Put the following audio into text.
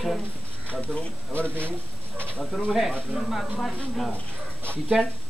Bathroom, everything. Bathroom है? हाँ। Kitchen?